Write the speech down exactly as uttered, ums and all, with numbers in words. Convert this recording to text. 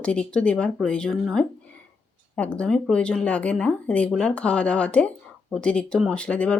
অতিরিক্ত দেবার প্রয়োজন নয়, একদমই প্রয়োজন লাগে না। রেগুলার খাওয়া দাওয়াতে অতিরিক্ত মশলা দেওয়ার।